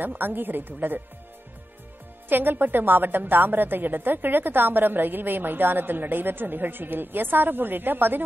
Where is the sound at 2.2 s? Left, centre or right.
Right.